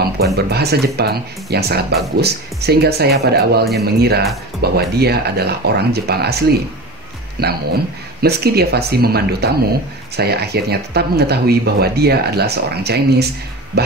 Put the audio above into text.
Kemampuan berbahasa Jepang yang sangat bagus, sehingga saya pada awalnya mengira bahwa dia adalah orang Jepang asli. Namun, meski dia fasih memandu tamu, saya akhirnya tetap mengetahui bahwa dia adalah seorang Chinese.